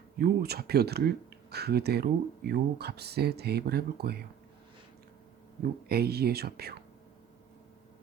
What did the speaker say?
요 좌표들을 그대로 요 값에 대입을 해볼 거예요. 요 A의 좌표.